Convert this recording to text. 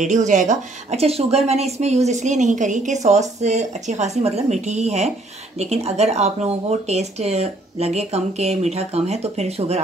Ready हो जाएगा। अच्छा, शुगर मैंने इसमें यूज़ इसलिए नहीं करी कि सॉस अच्छी खासी मतलब मीठी ही है, लेकिन अगर आप लोगों को टेस्ट लगे कम के मीठा कम है तो फिर शुगर।